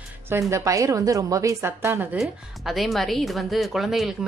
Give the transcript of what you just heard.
So இந்த பயிர் வந்து ரொம்பவே சத்தானது. அதே மாதிரி இது வந்து குழந்தைகளுக்கு.